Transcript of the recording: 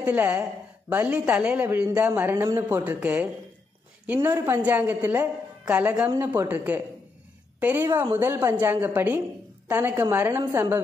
பல்லி தலையில விழுந்தா மரணம்னு போட்டிருக்கு. இன்னொரு பஞ்சாங்கத்துல கலகம்னு போட்டிருக்கு. பெரியவா முதல் பஞ்சாங்கப்படி தனக்கு மரணம்.